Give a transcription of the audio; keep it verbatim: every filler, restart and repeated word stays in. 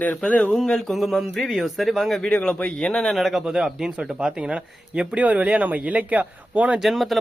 இருப்பது உங்கள் குங்குமம் ரிவ்யூ. சரி வாங்க, வீடியோக்குள்ள போய் என்னென்ன நடக்க போகுது அப்படின்னு சொல்லிட்டு பாத்தீங்கன்னா, எப்படியோ ஒரு வழியா நம்ம இலக்கியா போன ஜென்மத்துல.